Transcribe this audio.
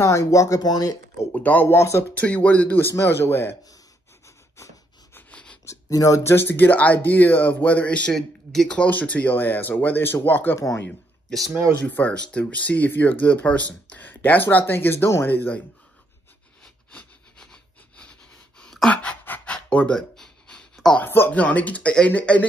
You walk up on it, a dog walks up to you, what does it do? It smells your ass. You know, just to get an idea of whether it should get closer to your ass or whether it should walk up on you. It smells you first to see if you're a good person. That's what I think it's doing. It's like, ah, or but, oh, fuck no, nigga, hey, nigga.